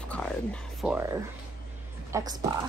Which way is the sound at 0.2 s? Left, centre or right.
Centre.